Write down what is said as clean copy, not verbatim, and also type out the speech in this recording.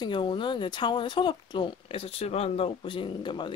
같은 경우는 이제 창원의 소답동에서 출발한다고 보시는 게.